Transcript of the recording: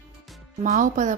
மாவு பதம்.